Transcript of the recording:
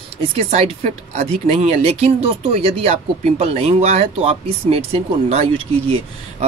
इसके side effect अधिक नहीं है। लेकिन दोस्तों यदि आपको पिंपल नहीं हुआ है तो आप इस मेडिसिन को ना यूज कीजिए।